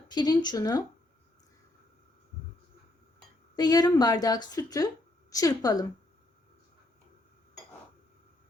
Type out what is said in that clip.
Pirinç unu ve yarım bardak sütü çırpalım.